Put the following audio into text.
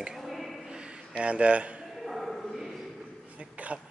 And